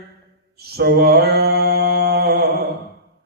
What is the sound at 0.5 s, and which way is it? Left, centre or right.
Mantra, right.